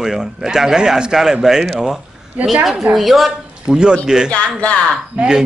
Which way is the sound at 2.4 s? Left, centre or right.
Right.